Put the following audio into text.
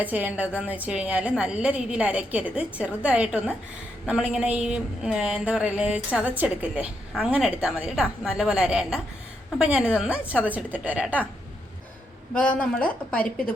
ചെയ്യേണ്ടതെന്ന് വെച്ച് കഴിഞ്ഞാൽ നല്ല രീതിയിൽ അരയ്ക്കരുത്, ചെറുതായിട്ടൊന്ന് നമ്മളിങ്ങനെ ഈ എന്താ പറയുക ചതച്ചെടുക്കില്ലേ, അങ്ങനെ എടുത്താൽ മതി കേട്ടോ. നല്ലപോലെ അരയണ്ട. അപ്പോൾ ഞാനിതൊന്ന് ചതച്ചെടുത്തിട്ട് വരാം കേട്ടോ. അപ്പോൾ നമ്മൾ പരിപ്പ്.